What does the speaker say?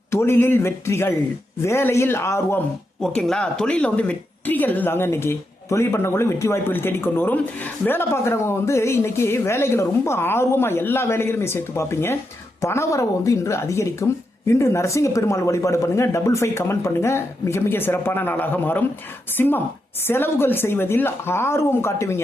தொழிலில் வெற்றிகள், வேலையில் ஆர்வம். ஓகேங்களா? தொழிலில் வந்து வெற்றிகள் தாங்க இன்னைக்கு. தொழில் பண்ணவங்களும் வெற்றி வாய்ப்புகள் தேடிக்கொண்டு வரும். வேலை பார்க்குறவங்க வந்து இன்னைக்கு வேலைகளை ரொம்ப ஆர்வமாக எல்லா வேலைகளுமே சேர்த்து பார்ப்பீங்க. பணவரவு வந்து இன்று அதிகரிக்கும். இன்று நரசிங்க பெருமாள் வழிபாடு பண்ணுங்க. 55 கமெண்ட் பண்ணுங்க. மிக மிக சிறப்பான நாளாக மாறும். சிம்மம், செலவுகள் செய்வதில் ஆர்வம் காட்டுவீங்க.